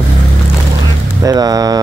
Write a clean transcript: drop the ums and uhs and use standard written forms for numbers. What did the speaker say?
Đây là.